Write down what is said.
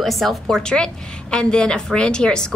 A self-portrait, and then a friend here at school.